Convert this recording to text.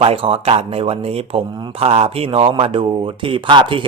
ไปของอากาศในวันนี้ผมพาพี่น้องมาดูที่ภาพที่